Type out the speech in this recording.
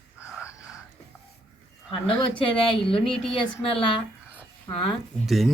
పండుగ వచ్చేదే, ఇల్లు నీట్ చేసుకున్నలా. దేన్ని?